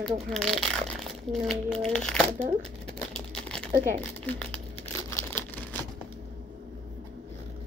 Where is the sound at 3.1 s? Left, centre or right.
Centre.